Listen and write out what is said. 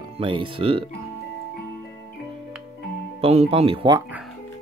美食，崩爆米花。